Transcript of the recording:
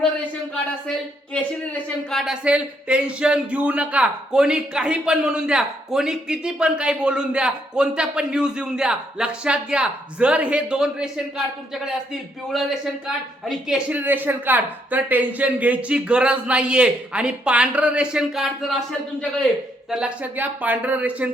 Ration card असेल, केशरी ration card असेल, टेन्शन घेऊ नका. कोणी काही पण म्हणून द्या, कोणी किती पण काही बोलून द्या, कोणत्या पण न्यूज येऊन द्या, लक्षात घ्या, जर हे दोन रेशन कार्ड तुमच्याकडे असतील, पिवळं रेशन कार्ड आणि केशरी रेशन कार्ड, तर टेन्शन घ्यायची गरज नाहीये. आणि पांढरं रेशन कार्ड जर असेल तुमच्याकडे, तर लक्षात घ्या, पांढरं रेशन.